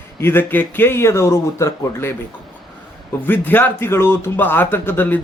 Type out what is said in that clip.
ಇದಕ್ಕೆ ಕೆಇಎದವರು ಉತ್ತರ ಕೊಡಲೇಬೇಕು. ವಿದ್ಯಾರ್ಥಿಗಳು ತುಂಬಾ ಆತಂಕದಲ್ಲಿ.